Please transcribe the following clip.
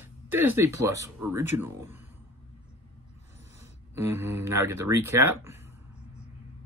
Disney Plus original. Now I get the recap.